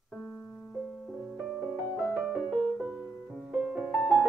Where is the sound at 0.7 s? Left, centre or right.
Centre.